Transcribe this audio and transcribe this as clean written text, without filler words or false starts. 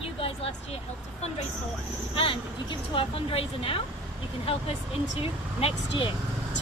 You guys last year helped to fundraise for, and if you give to our fundraiser now, you can help us into next year.